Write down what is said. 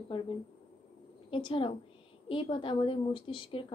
পারবেন। এছাড়াও এই পাতা আমাদের মস্তিষ্কের।